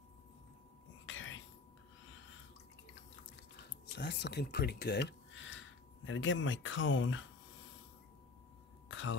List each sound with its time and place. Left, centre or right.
1.0 s whispering: left
3.8 s speech: left
8.8 s a sound: left